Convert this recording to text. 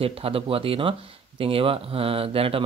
Set හදපුවා තියෙනවා. ඉතින් ඒවා දැනට.